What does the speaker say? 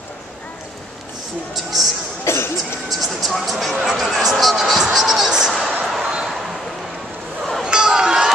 47.38 is the time to beat. Look at this, look at this, look at this! No!